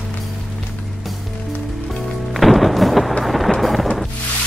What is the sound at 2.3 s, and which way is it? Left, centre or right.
Music, centre.